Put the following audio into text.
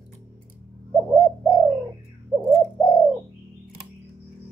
(no speech)